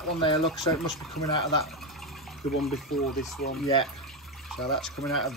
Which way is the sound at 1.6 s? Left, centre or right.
Centre.